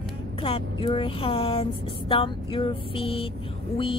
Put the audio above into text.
Clap your hands, stomp your feet. We